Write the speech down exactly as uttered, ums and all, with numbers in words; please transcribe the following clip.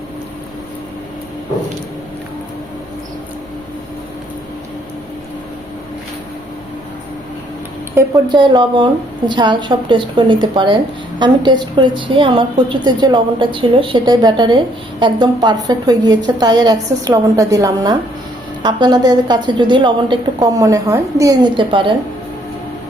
এ পর্যায়ে লবণ, ঝাল সব টেস্ট করে নিতে পারেন। আমি টেস্ট করেছি, আমার কচুতে যে লবণটা ছিল সেটাই ব্যাটারে একদম পারফেক্ট হয়ে গিয়েছে, তাই আর এক্সেস লবণটা দিলাম না। আপনাদের কাছে যদি লবণটা একটু কম মনে হয় দিয়ে নিতে পারেন।